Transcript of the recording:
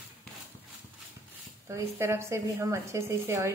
तो इस तरफ से भी हम अच्छे से इसे ऑयल।